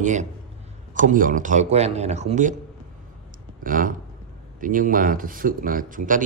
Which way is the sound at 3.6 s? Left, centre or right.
Right.